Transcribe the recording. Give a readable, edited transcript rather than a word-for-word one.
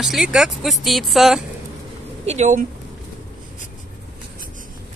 Нашли, как спуститься. Идем.